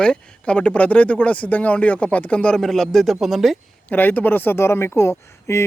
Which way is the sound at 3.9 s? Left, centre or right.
Left.